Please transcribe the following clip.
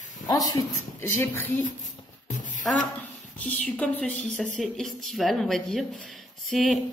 Ensuite, j'ai pris un tissu comme ceci, ça c'est estival, on va dire. C'est